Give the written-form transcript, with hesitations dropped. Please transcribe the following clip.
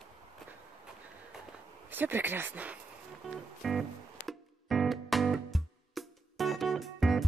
Все прекрасно.